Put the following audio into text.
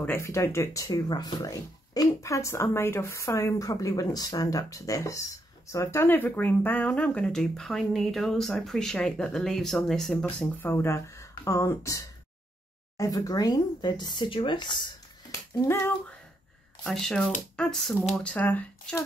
If you don't do it too roughly. Ink pads that are made of foam probably wouldn't stand up to this. So I've done evergreen bough, now I'm going to do pine needles. I appreciate that the leaves on this embossing folder aren't evergreen, they're deciduous. And now I shall add some water.